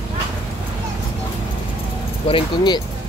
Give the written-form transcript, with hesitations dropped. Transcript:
Goreng kunyit.